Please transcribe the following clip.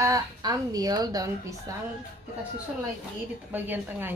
Ambil daun pisang, kita susun lagi di bagian tengahnya.